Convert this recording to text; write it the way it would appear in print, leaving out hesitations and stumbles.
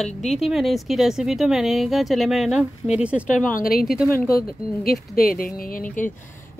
दी थी मैंने इसकी रेसिपी, तो मैंने कहा चले मैं ना, मेरी सिस्टर मांग रही थी तो मैं उनको गिफ्ट दे देंगे, यानी कि।